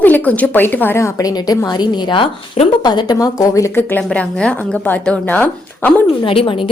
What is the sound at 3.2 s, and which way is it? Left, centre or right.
Speech, left.